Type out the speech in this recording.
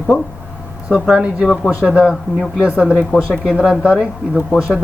So ಪ್ರಾಣಿ ಜೀವಕೋಶದ nucleus ಅಂದರೆ ಕೋಶ ಕೇಂದ್ರ ಅಂತಾರೆ. ಇದು ಕೋಶದ.